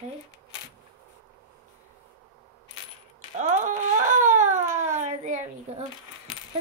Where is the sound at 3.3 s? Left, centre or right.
Right.